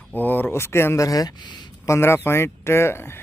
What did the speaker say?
और उसके अंदर है 15.